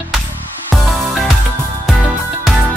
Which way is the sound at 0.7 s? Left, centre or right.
Centre.